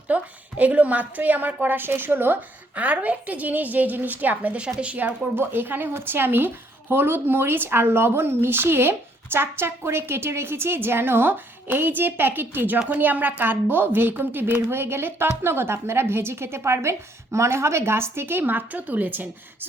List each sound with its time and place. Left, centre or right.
0.1 s a woman's voice: right
2.7 s a woman's voice: right
4.5 s a woman's voice: right
5.4 s a woman's voice: right